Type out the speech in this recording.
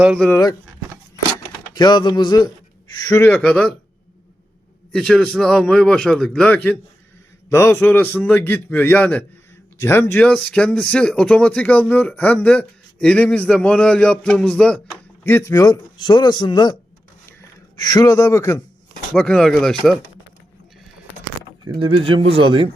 Sardırarak kağıdımızı şuraya kadar içerisine almayı başardık. Lakin daha sonrasında gitmiyor. Yani hem cihaz kendisi otomatik almıyor hem de elimizde manuel yaptığımızda gitmiyor. Sonrasında şurada bakın. Bakın arkadaşlar. Şimdi bir cımbız alayım.